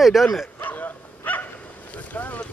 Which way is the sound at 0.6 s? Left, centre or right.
Left.